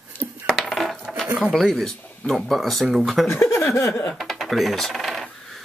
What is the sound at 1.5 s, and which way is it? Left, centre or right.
Speech, centre.